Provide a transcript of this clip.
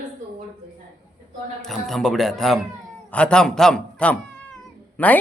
थांब थांब बाबड्या, थांब. हा, थांब थांब थांब. नाही.